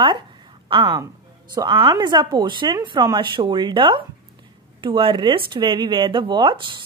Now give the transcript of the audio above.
Our arm. So arm is a portion from our shoulder to our wrist where we wear the watch.